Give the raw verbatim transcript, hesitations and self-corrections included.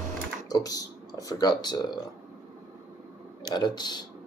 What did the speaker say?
Oops, I forgot to edit.